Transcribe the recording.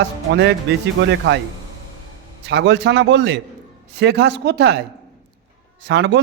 অনেক বেশি করে খায়। ছাগলছানা বললে, সে ঘাস কোথায়? ষাঁড়।